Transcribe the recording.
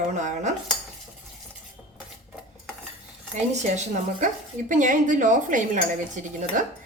Brown ആകണം. അതിന് ശേഷം നമുക്ക് ഇപ്പം ഞാൻ ഇത് ലോ ഫ്ലെയിമിലാണ് വെച്ചിരിക്കുന്നത്.